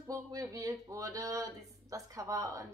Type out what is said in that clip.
Buch revealed wurde, das Cover. Und